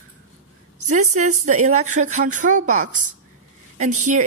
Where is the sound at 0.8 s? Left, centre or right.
Right.